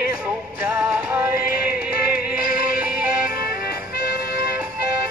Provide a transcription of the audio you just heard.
สุขใจ